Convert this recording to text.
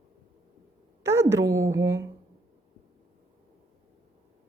Та другу.